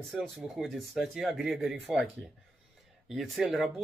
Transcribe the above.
Cells выходит статья Грегори Факи. И цель работы.